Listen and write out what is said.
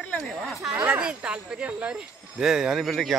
അല്ലാതെ താല്പര്യമുള്ളവര്. ഞാനിവരുടെ.